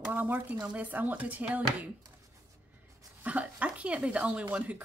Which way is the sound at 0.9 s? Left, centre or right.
Right.